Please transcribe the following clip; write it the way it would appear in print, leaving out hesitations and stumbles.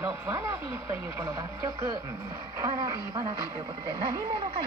の Wannabes というこの楽曲、 Wannabe Wannabe ということで、何者かに。